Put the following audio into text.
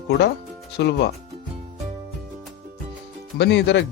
ಕೂಡ ಸುಲಭ. ಬನ್ನಿ, ಇದರ.